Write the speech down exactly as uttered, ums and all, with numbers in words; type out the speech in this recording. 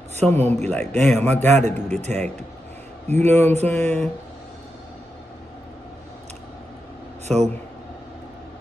Someone be like, damn, I gotta do the tactic. You know what I'm saying? So,